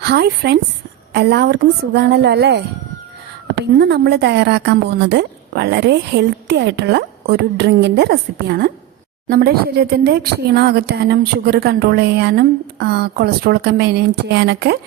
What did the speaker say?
Hi friends, എല്ലാവർക്കും സുഖമാണല്ലോ അല്ലേ? അപ്പോൾ ഇന്ന് നമ്മൾ തയ്യാറാക്കാൻ പോകുന്നത് വളരെ ഹെൽത്തി ആയിട്ടുള്ള ഒരു ഡ്രിങ്കിന്റെ റെസിപ്പിയാണ്. നമ്മുടെ ശരീരത്തിന്റെ ക്ഷീണം അകറ്റാനും ഷുഗർ കൺട്രോൾ ചെയ്യാനും കൊളസ്ട്രോളൊക്കെ മെയിൻറ്റെയിൻ ചെയ്യാനൊക്കെ.